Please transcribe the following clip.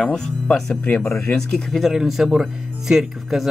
Спасо-Преображенский кафедральный собор, церковь